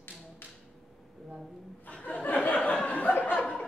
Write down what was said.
Love you.